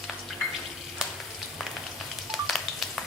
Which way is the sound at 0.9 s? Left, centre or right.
Centre.